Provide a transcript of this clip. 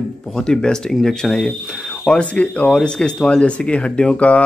बहुत ही best injection है ये। और इसके इस्तेमाल जैसे कि हड्डियों का।